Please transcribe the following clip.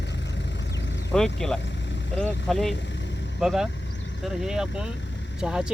प्रयोग केला आहे. तर खाली बघा, तर हे आपण चहाचे.